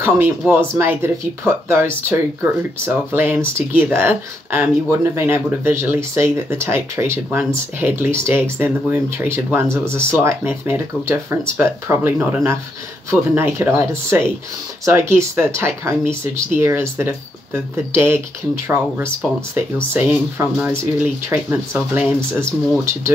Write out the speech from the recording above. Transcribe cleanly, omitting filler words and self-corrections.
Comment was made that if you put those two groups of lambs together, you wouldn't have been able to visually see that the tape treated ones had less dags than the worm treated ones. It was a slight mathematical difference, but probably not enough for the naked eye to see. So I guess the take-home message there is that if the dag control response that you're seeing from those early treatments of lambs is more to do